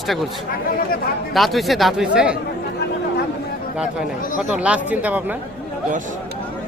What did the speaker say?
চেষ্টা করছি। দাঁত হইছে? দাঁত হইছে? দাঁত হয় নাই। কত লাস্ট চিন্তা ভাবনা? 10।